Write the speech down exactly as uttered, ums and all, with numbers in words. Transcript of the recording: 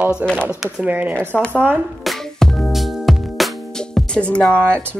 And then I'll just put some marinara sauce on. This is not